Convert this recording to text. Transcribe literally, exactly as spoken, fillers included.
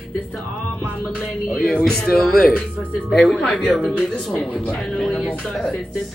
This to all my millennials. Oh yeah, we still lit. Hey, we might be able to do this one with like minimal cuts.